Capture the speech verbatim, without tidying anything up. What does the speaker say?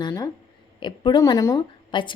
ఎప్పుడు మనము పచ్చి.